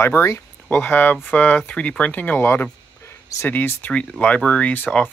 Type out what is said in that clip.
Library will have 3D printing, and a lot of cities, three libraries.